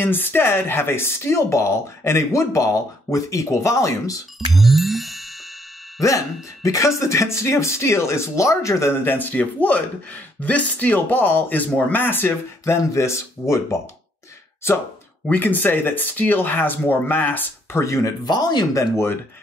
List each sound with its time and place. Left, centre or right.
0.0 s speech: left
4.6 s music: centre
5.9 s speech: left
15.2 s speech: left
17.7 s speech: left
18.2 s speech: left
18.7 s speech: left